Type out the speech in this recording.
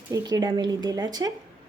એ કેળા મેં લીધેલા છે.